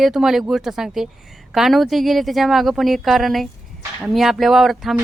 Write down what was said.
तुम्हाला एक गोष्ट सांगते, का नव्हते गेले त्याच्या मागं पण एक कारण आहे. मी आपल्या वावरात थांबले.